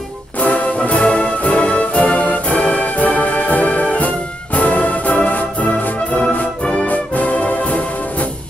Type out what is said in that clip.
(no speech)